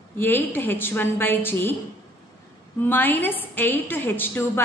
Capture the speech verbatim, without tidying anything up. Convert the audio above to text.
eight H one by G minus eight H two by.